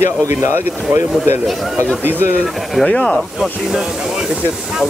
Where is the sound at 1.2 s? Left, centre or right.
Right.